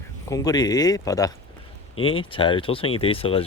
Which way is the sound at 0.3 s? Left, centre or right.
Centre.